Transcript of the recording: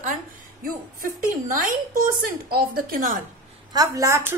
And you 59% of the canal have lateral.